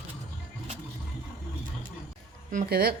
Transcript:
നമുക്കിത്.